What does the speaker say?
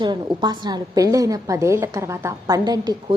ఉపాసనాలు పెళ్ళైన 10 ఏళ్ల తర్వాత పండంటి.